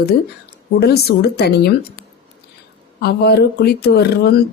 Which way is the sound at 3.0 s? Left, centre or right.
Left.